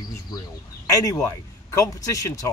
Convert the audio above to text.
He was real. Anyway, competition time.